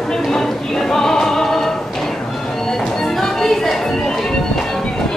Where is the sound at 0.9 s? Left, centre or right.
Centre.